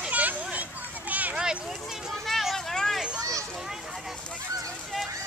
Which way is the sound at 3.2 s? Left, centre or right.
Right.